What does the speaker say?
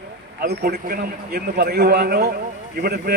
അത് കൊടുക്കണം എന്ന് പറയുവാനോ ഇവിടുത്തെ.